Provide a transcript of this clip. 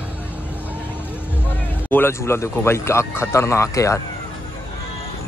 बोला झूला देखो भाई क्या खतरनाक है यार।